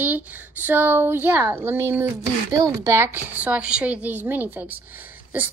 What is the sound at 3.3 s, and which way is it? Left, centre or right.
A woman's voice, centre.